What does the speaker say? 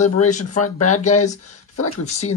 Liberation Front bad guys. I feel like we've seen